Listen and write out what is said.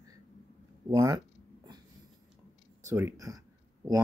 1, sorry.